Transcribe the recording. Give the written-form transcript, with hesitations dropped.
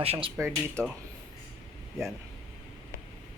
Siyang spare dito. Yan.